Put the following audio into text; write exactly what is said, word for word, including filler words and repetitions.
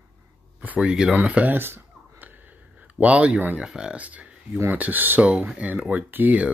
Before you get on the fast. While you're on your fast, you want to sow and or give.